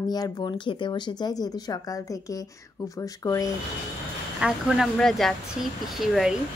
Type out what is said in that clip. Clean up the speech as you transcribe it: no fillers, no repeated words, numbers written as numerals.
আমি আর বোন খেতে বসে যাই, যেহেতু সকাল থেকে উপোস করে। এখন আমরা যাচ্ছি পিসির বাড়ি।